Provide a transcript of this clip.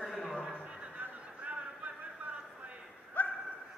Каримова.